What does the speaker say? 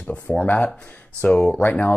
The format. So right now